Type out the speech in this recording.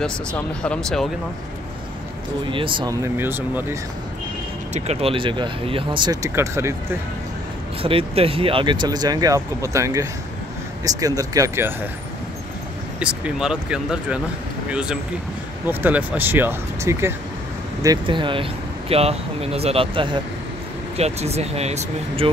इधर से सामने हरम से आओगे ना तो ये सामने म्यूज़ियम वाली टिकट वाली जगह है। यहाँ से टिकट ख़रीदते ही आगे चले जाएंगे, आपको बताएंगे इसके अंदर क्या क्या है। इस इमारत के अंदर जो है ना म्यूज़ियम की मुख्तलिफ़ अशिया, ठीक है। देखते हैं क्या हमें नज़र आता है, क्या चीज़ें हैं इसमें जो।